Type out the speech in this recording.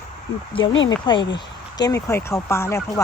เดี๋ยวนี้แกไม่ค่อยเข้าป่าแล้วเพราะว่า